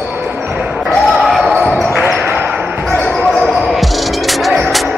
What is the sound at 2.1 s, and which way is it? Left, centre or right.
Basketball bounce, right.